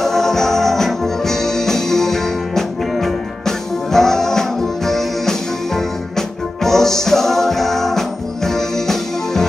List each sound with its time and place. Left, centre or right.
0.0 s music: centre